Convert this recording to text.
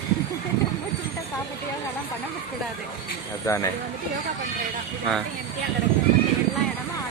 மூச்சு முட்டை சாப்பிட்டு யோகாலாம் பண்ண கூடாது. அதானே. இது வந்துட்டு யோகா பண்ற இடம். இது வந்து எம்டியா கிடக்கு. மத்த எல்லா இடமும்.